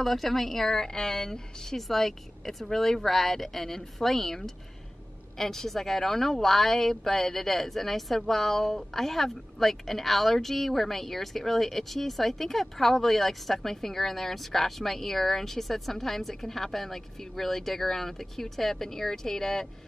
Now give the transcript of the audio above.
I looked at my ear and she's like, it's really red and inflamed. And she's like, I don't know why, but it is. And I said, well, I have like an allergy where my ears get really itchy. So I think I probably like stuck my finger in there and scratched my ear. And she said sometimes it can happen, like if you really dig around with a Q-tip and irritate it.